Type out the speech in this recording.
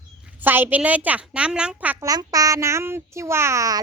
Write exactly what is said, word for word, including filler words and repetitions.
ใส่ไปเลยจ้ะน้ำล้างผักล้างปลาน้ำที่ว่า